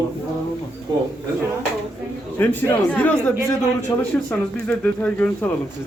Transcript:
Kol, değil mi? Hemşire hanım, biraz da bize doğru çalışırsanız biz de detay görüntü alalım sizden.